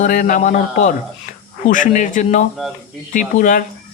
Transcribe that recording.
নামানোর পর পুশিনের জন্য ত্রিপুরার।